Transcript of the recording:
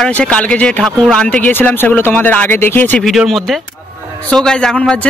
আর হচ্ছে কালকে যে ঠাকুর আনতে গিয়েছিলাম সেগুলো তোমাদের আগে দেখিয়েছি ভিডিওর মধ্যে। সো গাইজ এখন বাজছে।